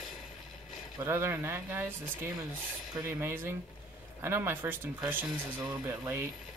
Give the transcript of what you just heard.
But other than that, guys, this game is pretty amazing. I know my first impressions is a little bit late.